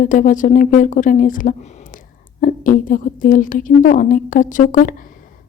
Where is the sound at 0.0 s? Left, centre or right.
Left.